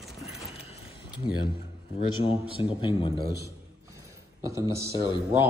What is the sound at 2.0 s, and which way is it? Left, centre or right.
A man's voice, left.